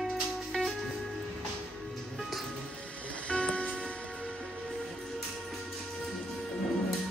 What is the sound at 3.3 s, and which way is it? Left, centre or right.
Music, left.